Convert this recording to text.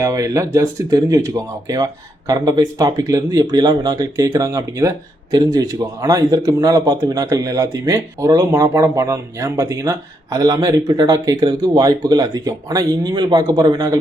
தேவையில்லை, ஜஸ்ட் தெரிஞ்சு வச்சுக்கோங்க. ஓகேவா? கரண்ட் அஃபேர்ஸ் டாப்பிக்லேருந்து எப்படியெல்லாம் வினாக்கள் கேட்குறாங்க அப்படிங்கிறத தெரிஞ்சு வச்சுக்கோங்க. ஆனால் இதற்கு முன்னால் பார்த்த வினாக்கள் எல்லாத்தையுமே ஓரளவு மனப்பாடம் பண்ணணும். ஏன் பார்த்தீங்கன்னா அதெல்லாமே ரிப்பீட்டடாக கேட்குறதுக்கு வாய்ப்புகள் அதிகம். ஆனால் இனிமேல் பார்க்க போகிற வினாக்கள்.